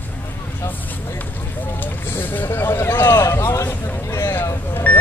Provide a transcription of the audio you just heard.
Bro, I was yeah.